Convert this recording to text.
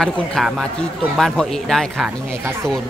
ทุกคนขามาที่ตรงบ้านพ่อเอะได้ค่ะนี่ไงคะโซน